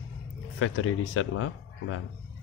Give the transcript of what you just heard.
Factory reset មកបាទ។